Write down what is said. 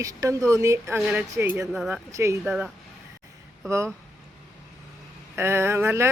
ഇഷ്ടം തോന്നി അങ്ങനെ ചെയ്തതാണ്. അപ്പോൾ നല്ല.